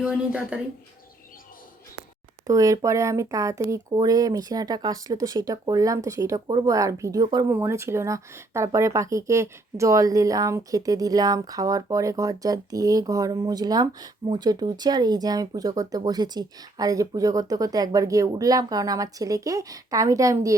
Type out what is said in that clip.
হয়নি তাড়াতাড়ি। তো এরপরে আমি তাড়াতাড়ি করে মেশিনে একটা কাজ ছিল, তো সেইটা করলাম। তো সেইটা করবো আর ভিডিও করবো মনে ছিল না। তারপরে পাখিকে জল দিলাম, খেতে দিলাম, খাওয়ার পরে ঘর ঝাড় দিয়ে ঘর মুছলাম, মুছে টুছে আর এই যে আমি পুজো করতে বসেছি। আর এই যে পুজো করতে করতে একবার গিয়ে উঠলাম, কারণ আমার ছেলেকে টাইম টাইম দিয়ে।